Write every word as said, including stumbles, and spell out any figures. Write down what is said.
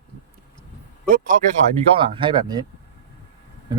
ปุ๊บเข้าเกียร์ถอยมีกล้องหลังให้แบบนี้